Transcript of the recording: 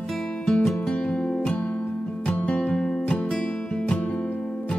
(no speech)